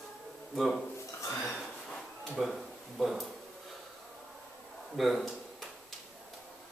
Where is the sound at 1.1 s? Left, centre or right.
Left.